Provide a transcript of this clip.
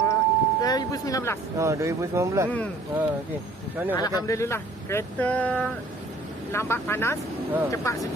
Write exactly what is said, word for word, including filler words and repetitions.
dua ribu sembilan belas. Ha, dua ribu sembilan belas. Hmm. Ha, okey. Macam mana? Alhamdulillah, kereta lambat panas, ha. Cepat sejuk.